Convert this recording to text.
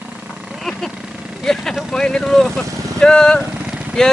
Ya, mau ini dulu. Ya.